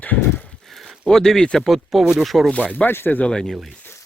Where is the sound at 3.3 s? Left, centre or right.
Centre.